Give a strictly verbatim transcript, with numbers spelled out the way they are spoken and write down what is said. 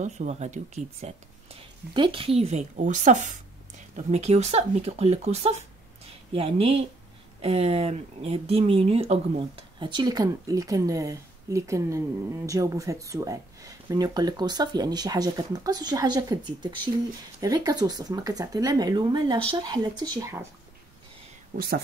هو غادي وكيتزاد. Décrivez، وصف. Donc ملي كيوصف، ملي كيقول لك وصف، يعني diminue، augmente. هادشي اللي كان اللي كان اللي كنجاوبوا في هذا السؤال. من يقول لك وصف، يعني شي حاجة كتنقص وشي حاجة كتزيد، داكشي غير كتوصف، ما كتعطي لا معلومة لا شرح لا حتى شي حاجة، وصف.